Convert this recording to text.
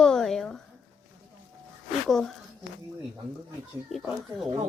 이거예요. 이거. 양극이 지금 이거.